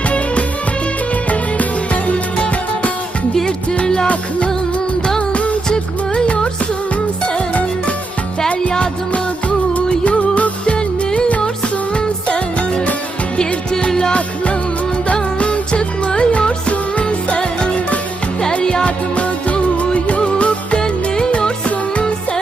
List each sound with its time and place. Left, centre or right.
1.3 s music: left
3.4 s music: centre
4.0 s music: left
5.6 s music: centre
7.3 s music: left
10.0 s music: left
10.8 s music: centre
15.0 s music: left
18.9 s music: left